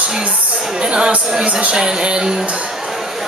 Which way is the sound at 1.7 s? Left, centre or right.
Right.